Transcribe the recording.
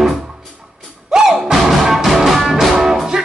Woo!